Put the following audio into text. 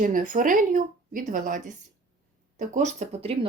Форелью від Веладіс. Також це потрібно.